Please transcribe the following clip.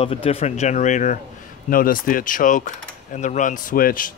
Of a different generator. Notice the choke and the run switch.